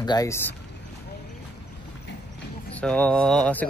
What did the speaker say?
Guys. So, siguro.